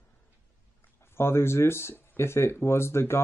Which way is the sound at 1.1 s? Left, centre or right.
Left.